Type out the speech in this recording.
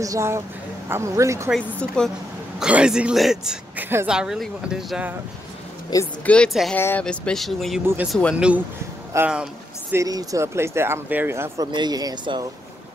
Job. I'm really crazy, super crazy lit because I really want this job. It's good to have, especially when you move into a new city, to a place that I'm very unfamiliar in. So.